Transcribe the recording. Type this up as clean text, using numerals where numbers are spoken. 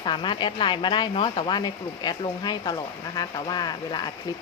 สามารถ add ไลน์มาได้เนาะแต่ว่าในกลุ่มแอดลงให้ตลอดนะคะ แต่ว่าเวลาอัดคลิป